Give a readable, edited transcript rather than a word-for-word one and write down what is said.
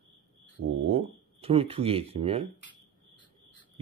5, 점이 두 개 있으면.